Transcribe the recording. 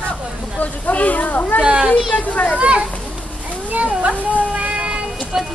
묶어줄게요. 자. 안녕, 운동화.